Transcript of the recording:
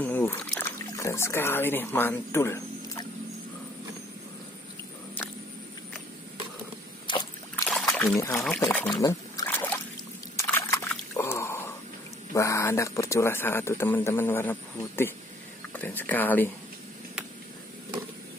Keren sekali nih, mantul. Ini apa ya teman-teman? Oh, badak bercula satu teman-teman, warna putih. Keren sekali.